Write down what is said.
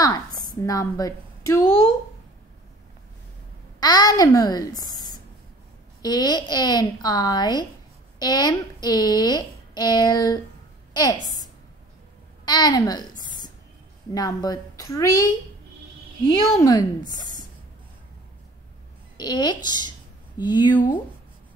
Plants. Number 2, animals. A-N-I-M-A-L-S. Animals. Number 3, humans. H-U.